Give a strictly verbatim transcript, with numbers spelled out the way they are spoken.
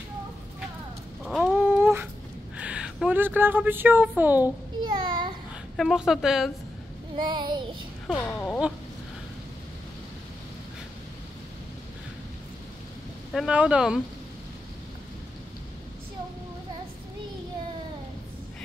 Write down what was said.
Oh, moeders graag op een shovel. Ja. En mocht dat net? Nee. Oh. En nou dan? Shovel is.